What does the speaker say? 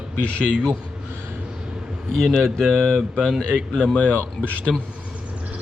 Bir şey yok. Yine de ben ekleme yapmıştım.